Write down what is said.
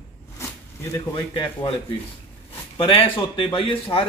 ये देखो भाई कैप वाले पीस प्रेस होते भाई ये सारे।